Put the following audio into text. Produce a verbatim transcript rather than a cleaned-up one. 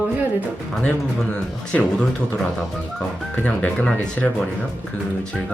해야 되죠? 안에 부분은 확실히 오돌토돌하다 보니까 그냥 매끈하게 칠해버리면 그 질감.